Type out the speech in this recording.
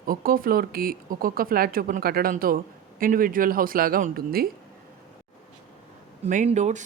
ఒక్కో ఫ్లోర్కి ఒక్కొక్క ఫ్లాట్ చొప్పున కట్టడంతో ఇండివిజువల్ హౌస్ లాగా ఉంటుంది. Main doors.